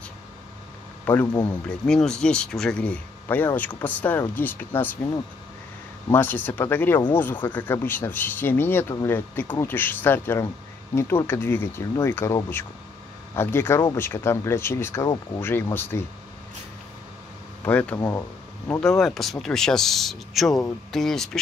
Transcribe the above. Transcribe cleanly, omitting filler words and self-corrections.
По-любому, блядь. Минус 10 уже грей. Паялочку подставил, 10-15 минут. Маслице подогрел, воздуха, как обычно, в системе нету, блядь. Ты крутишь стартером не только двигатель, но и коробочку. А где коробочка, там, блядь, через коробку уже и мосты. Поэтому, ну давай, посмотрю сейчас, что, ты спешишь?